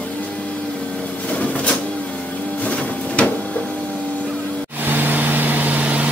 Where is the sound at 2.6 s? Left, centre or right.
Centre.